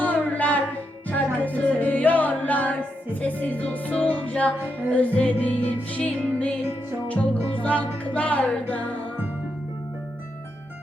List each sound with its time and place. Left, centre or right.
0.0 s music: left